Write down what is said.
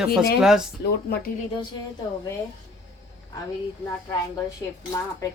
First class. લોટ મઠી લીધો છે, તો હવે આવી રીતના ટ્રાયંગલ શેપમાં આપણે.